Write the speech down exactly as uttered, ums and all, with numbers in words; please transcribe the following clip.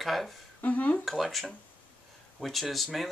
Archive Mm-hmm. collection, which is mainly